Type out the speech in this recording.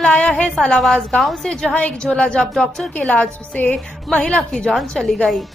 आया है सालावास गांव से, जहां एक झोला छाप डॉक्टर के इलाज से महिला की जान चली गई।